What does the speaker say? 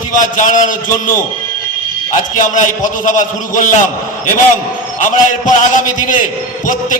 প্রতিবাদ জানানোর জন্য আজকে আমরা এই পথসভা শুরু করলাম এবং আমরা এরপর আগামী দিনে প্রত্যেক।